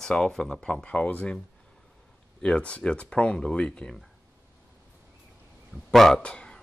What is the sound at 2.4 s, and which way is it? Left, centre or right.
Speech, centre.